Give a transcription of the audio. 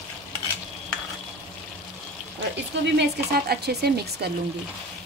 और इसको भी मैं इसके साथ अच्छे से मिक्स कर लूँगी।